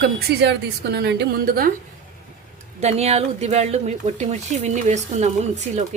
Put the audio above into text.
ఒక mixie jar తీసుకున్నానండి. ముందుగా ధనియాలు, ఉద్దిబ్యాళ్ళు, ఒట్టిమిర్చి ఇవన్నీ వేసుకుందాము మిక్సీలోకి.